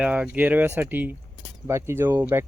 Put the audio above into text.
गेरव्यासाठी बाकी जो.